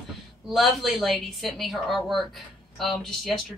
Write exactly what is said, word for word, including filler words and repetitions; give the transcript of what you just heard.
Lovely lady sent me her artwork um, just yesterday.